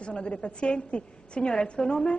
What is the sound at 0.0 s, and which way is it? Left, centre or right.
A woman's voice, left.